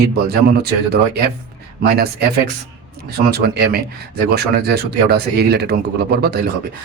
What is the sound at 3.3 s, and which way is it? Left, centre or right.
A man's voice, right.